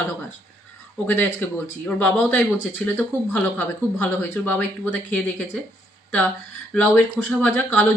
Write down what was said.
ভালো খাস। ওকে তাই আজকে বলছি, ওর বাবাও তাই বলছে, ছেলে তো খুব ভালো খাবে, খুব ভালো হয়েছে। ওর বাবা একটু বোধহয় খেয়ে দেখেছে। তা লাউয়ের খোসা ভাজা, কালো।